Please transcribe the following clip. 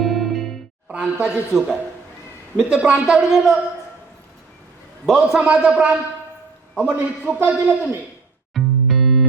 प्रांताची चूक आहे. मी ते प्रांताकडे गेलो, बौद्ध समाजाचा प्रांत. अहो म्हणलं, ही चूक का केलं तुम्ही?